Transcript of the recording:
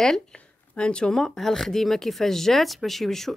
هانتوما ها الخديمه كيفاش جات باش.